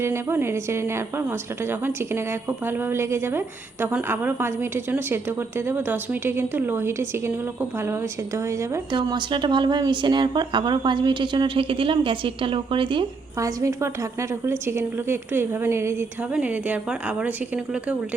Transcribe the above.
নেব। নেড়ে চেড়ে নেওয়ার পর মশলাটা যখন চিকেনের গায়ে খুব ভালোভাবে লেগে যাবে তখন আবারও 5 মিনিটের জন্য সেদ্ধ করতে দেবো। 10 মিনিটে কিন্তু লো হিটে চিকেনগুলো খুব ভালোভাবে সেদ্ধ হয়ে যাবে। তো মশলাটা ভালোভাবে মিশিয়ে নেওয়ার পর আবারও 5 মিনিটের জন্য ঢেকে দিলাম গ্যাস হিটটা লো করে দিয়ে। 5 মিনিট পর ঢাকনাটা খুলে চিকেনগুলোকে একটু এইভাবে নেড়ে দিতে হবে। নেড়ে দেওয়ার পর আবারও চিকেনগুলোকে উল্টে